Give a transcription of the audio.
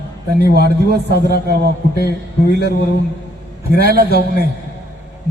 त्यांनी वाढदिवस साजरा करावा, कुठे टू व्हीलरवरून फिरायला जाऊ नये.